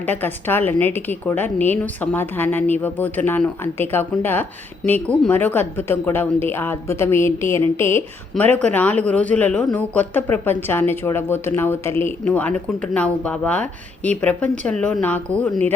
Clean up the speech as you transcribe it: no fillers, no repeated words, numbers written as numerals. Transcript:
కష్టాలన్నిటికీ కూడా నేను సమాధానాన్ని ఇవ్వబోతున్నాను. అంతేకాకుండా నీకు మరొక అద్భుతం కూడా ఉంది. ఆ అద్భుతం ఏంటి అని అంటే, మరొక 4 రోజులలో నువ్వు కొత్త ప్రపంచాన్ని చూడబోతున్నావు తల్లి. నువ్వు అనుకుంటున్నావు, బాబా ఈ ప్రపంచంలో నాకు